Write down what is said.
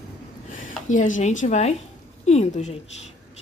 E a gente vai indo, gente.